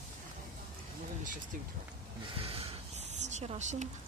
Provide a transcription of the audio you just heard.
С вчерашнего.